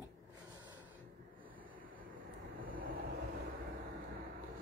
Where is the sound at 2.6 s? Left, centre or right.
Right.